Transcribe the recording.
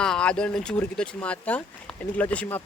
ఆదోని నుంచి ఊరికి వచ్చి మా అత్త, వెనకలో వచ్చేసి మా.